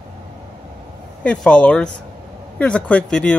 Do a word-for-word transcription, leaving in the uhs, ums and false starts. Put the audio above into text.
Hey followers, here's a quick video.